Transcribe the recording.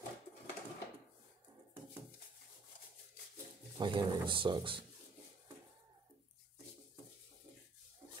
My handwriting sucks.